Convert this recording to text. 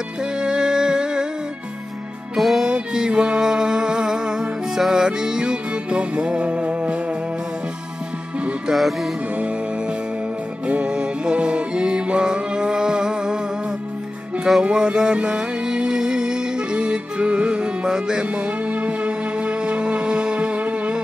て、時は去りゆくとも、二人の想いは変わらない、いつまでも。